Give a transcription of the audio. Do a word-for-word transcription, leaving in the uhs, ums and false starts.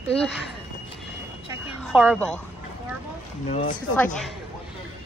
Ooh. Horrible. Horrible? No, it's like.